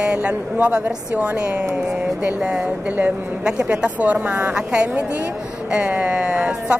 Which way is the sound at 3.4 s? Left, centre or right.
Centre.